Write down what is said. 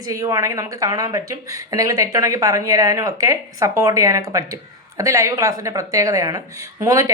ചെയ്യുവാണെങ്കിൽ നമുക്ക് കാണാൻ പറ്റും. എന്തെങ്കിലും തെറ്റുണ്ടെങ്കിൽ പറഞ്ഞു തരാനും ഒക്കെ സപ്പോർട്ട് ചെയ്യാനൊക്കെ പറ്റും. അത് ലൈവ് ക്ലാസ്സിന്റെ പ്രത്യേകതയാണ്. മൂന്ന്.